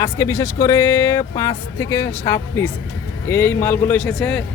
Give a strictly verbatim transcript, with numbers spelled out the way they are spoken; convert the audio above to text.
আজকে বিশেষ করে পাঁচ থেকে সাত পিস এই মালগুলো এসেছে।